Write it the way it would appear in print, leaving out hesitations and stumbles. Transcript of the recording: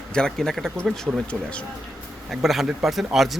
যারা কেনাকাটা করবেন শোরুমে চলে আসুন, একবার 100% অরিজিনাল।